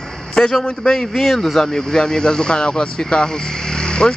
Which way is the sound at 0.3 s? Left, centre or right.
Centre.